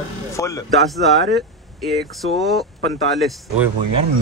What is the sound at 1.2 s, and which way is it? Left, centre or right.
Speech, right.